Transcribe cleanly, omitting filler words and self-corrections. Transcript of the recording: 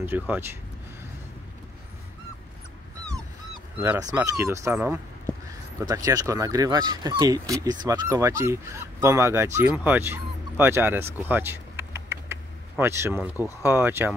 Andrew, chodź. Zaraz smaczki dostaną, bo tak ciężko nagrywać i smaczkować i pomagać im. Chodź, chodź Aresku, chodź. Chodź Szymonku, chodź.